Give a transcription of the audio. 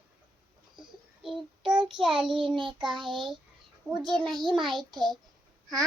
इधर क्या लेने का है, मुझे नहीं माहित है. हाँ.